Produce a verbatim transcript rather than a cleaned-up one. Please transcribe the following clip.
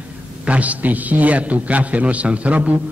Τα στοιχεία του κάθε ενός ανθρώπου.